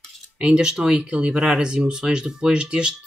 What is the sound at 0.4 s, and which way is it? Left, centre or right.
Speech, centre.